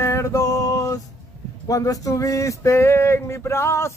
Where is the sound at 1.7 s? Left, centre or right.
Left.